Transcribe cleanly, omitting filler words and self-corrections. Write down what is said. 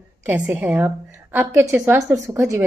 कैसे हैं आप? आपके अच्छे स्वास्थ्य और सुखद जीवन।